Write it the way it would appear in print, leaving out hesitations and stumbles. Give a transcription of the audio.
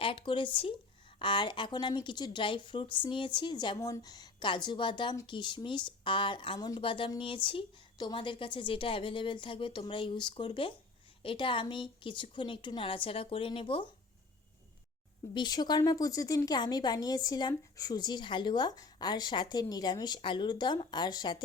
Add করেছি। আর এখন আমি কিছু ড্রাই ফ্রুটস নিয়েছি, যেমন কাজু বাদাম, কিশমিশ আর আমন্ড বাদাম নিয়েছি। তোমাদের কাছে যেটা অ্যাভেলেবেল থাকবে তোমরা ইউজ করবে। এটা আমি কিছুক্ষণ একটু নাড়াচাড়া করে নেব। বিশ্বকর্মা পুজোর দিনকে আমি বানিয়েছিলাম সুজির হালুয়া আর সাথে নিরামিষ আলুর দম আর সাথে।